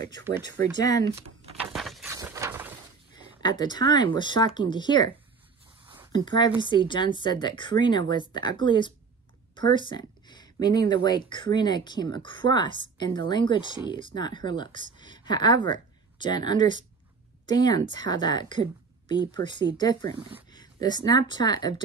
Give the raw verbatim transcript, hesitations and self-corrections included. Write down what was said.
Which for Jen at the time was shocking to hear. In privacy, Jen said that Karina was the ugliest person, meaning the way Karina came across and the language she used, not her looks. However, Jen understands how that could be perceived differently. The Snapchat of